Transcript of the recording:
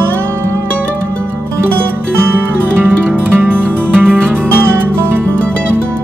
(no speech)